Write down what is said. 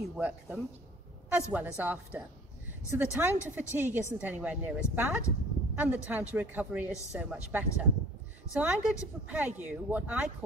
You work them, as well as after. So the time to fatigue isn't anywhere near as bad, and the time to recovery is so much better. So I'm going to prepare you what I call